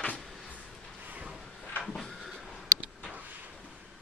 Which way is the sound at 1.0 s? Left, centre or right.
Right.